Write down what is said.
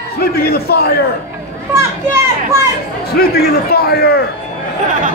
Sleeping in the fire! Fuck yeah, Mike! Sleeping in the fire!